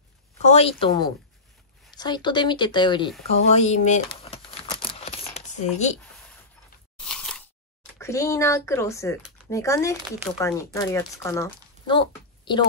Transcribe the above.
可愛いと思う。サイトで見てたより可愛いめ。次。クリーナークロス。メガネ拭きとかになるやつかなの色。